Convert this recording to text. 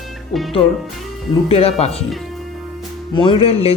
উত্তর, লুটেরা পাখি। ময়ূরের লেজ।